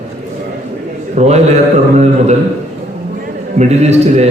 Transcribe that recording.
Royal air terminal മുതൽ middle ഈസ്റ്റിലെ.